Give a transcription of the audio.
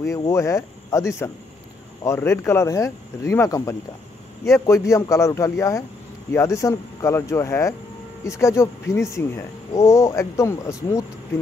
वो है अदिसन और रेड कलर है रीमा कंपनी का। ये कोई भी हम कलर उठा लिया है। ये अदिसन कलर जो है इसका जो फिनिशिंग है वो एकदम स्मूथ।